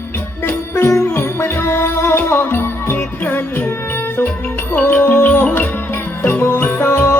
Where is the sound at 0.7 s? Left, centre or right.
Left.